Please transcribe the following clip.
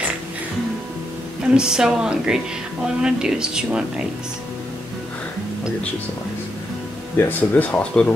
I'm so hungry. All I want to do is chew on ice. I'll get you some ice. Yeah, so this hospital